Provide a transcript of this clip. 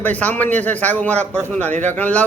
ભાઈ સામાન્ય છે, સાહેબ અમારા પ્રશ્નોના નિરાકરણ લાવ.